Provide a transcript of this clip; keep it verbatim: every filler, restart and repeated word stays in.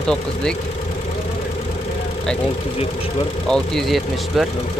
To'qqizlik. Olti yuz yetmish bir. Olti yuz yetmish bir.